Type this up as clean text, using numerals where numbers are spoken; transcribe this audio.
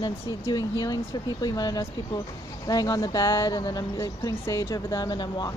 Then see doing healings for people, you might have noticed people laying on the bed, and then I'm like putting sage over them, and I'm walking.